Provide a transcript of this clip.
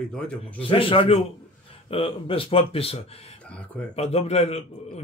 Dođe, možda Svi šalju bez potpisa. Tako je. Pa dobro,